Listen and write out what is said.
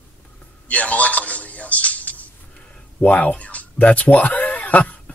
Yeah, molecularly, yes. Wow. That's why.